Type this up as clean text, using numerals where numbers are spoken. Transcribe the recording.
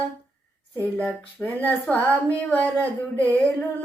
Shri లక్ష్మణ స్వామి వరదుడేలును.